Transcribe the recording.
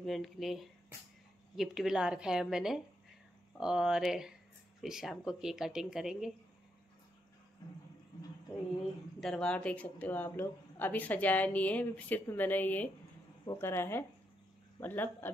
Husband के लिए gift भी ला रखा है मैंने, और फिर शाम को केक कटिंग करेंगे। तो ये दरबार देख सकते हो आप लोग, अभी सजाया नहीं है, अभी सिर्फ मैंने ये वो करा है, मतलब।